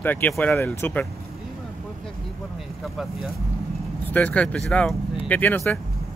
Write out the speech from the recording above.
Aquí afuera del súper. Sí, me puse aquí por mi discapacidad. ¿Usted es discapacitado? Sí. ¿Qué tiene usted?